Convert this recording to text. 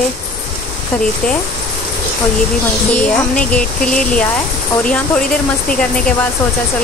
खरीदते हैं और ये भी वहीं से लिया है। हमने गेट के लिए लिया है। और यहाँ थोड़ी देर मस्ती करने के बाद सोचा चलो।